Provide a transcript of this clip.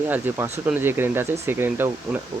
আর যে 500 টনের যে ক্রেনটা আছে সেই ক্রেনটাও।